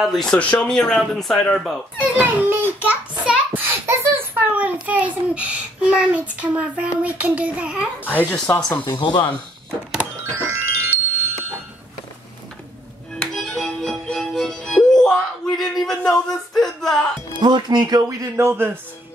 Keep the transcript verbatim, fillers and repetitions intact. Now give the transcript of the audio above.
So show me around inside our boat. This is my makeup set. This is for when fairies and mermaids come over and we can do their hair. I just saw something. Hold on. What? We didn't even know this did that. Look, Nico, we didn't know this.